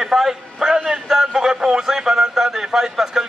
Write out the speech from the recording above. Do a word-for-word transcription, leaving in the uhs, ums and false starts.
Fêtes. Prenez le temps de vous reposer pendant le temps des fêtes parce que le